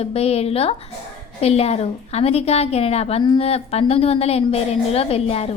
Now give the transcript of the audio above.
1977లో వెళ్ళారు. America, Canada 1982లో వెళ్ళారు.